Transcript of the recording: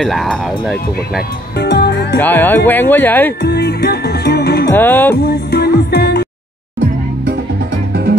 Lạ ở nơi khu vực này. Trời ơi, quen quá vậy.